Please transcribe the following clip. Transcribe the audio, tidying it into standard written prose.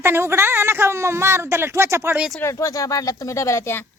हाताने उघडा नका मारून त्याला ठोचा पाडू. हे सगळं ठोचा पाडल्यात तुम्ही डब्याला त्या.